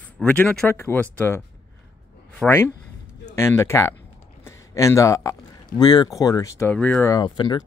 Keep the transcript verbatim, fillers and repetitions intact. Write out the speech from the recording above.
Original truck was the frame and the cap and the rear quarters, the rear uh, fender.